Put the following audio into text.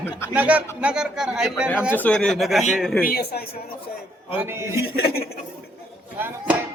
नगरकर. आमचे सोयरे नगरचे. PSI Sanap साहेब आणि सानप साहेब.